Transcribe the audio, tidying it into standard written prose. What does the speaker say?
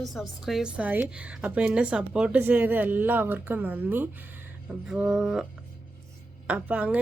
സബ്സ്ക്രൈബ്സായി. അപ്പോൾ എന്നെ സപ്പോർട്ട് ചെയ്ത എല്ലാവർക്കും നന്ദി. അപ്പോൾ അങ്ങനെ.